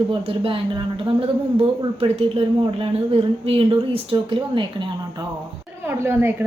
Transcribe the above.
ഇതുപോലത്തെ ഒരു ബാങ്കിളാണ് കേട്ടോ. നമ്മളിത് മുമ്പ് ഉൾപ്പെടുത്തിയിട്ടുള്ള ഒരു മോഡലാണ്, വീണ്ടും റീസ്റ്റോക്കിൽ വന്നേക്കണതാണ് കേട്ടോ. ഒരു മോഡൽ വന്നേക്കണത്.